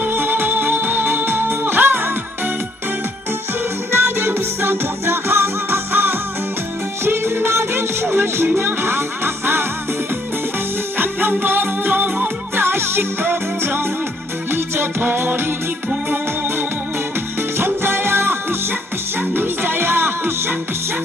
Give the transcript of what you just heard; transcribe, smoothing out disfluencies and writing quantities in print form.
신나게 웃어보자 하하하. 신나게 춤을 추며 하하하. 남편 걱정 자식 걱정 잊어버리고 정자야 미자야.